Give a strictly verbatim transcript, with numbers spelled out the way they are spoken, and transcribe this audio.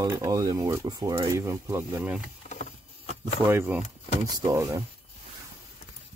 All, all of them work before I even plug them in, before I even install them.